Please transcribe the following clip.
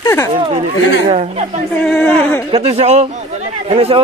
Ayan, pili-pili na. Kato siya, oh. Ano siya, oh?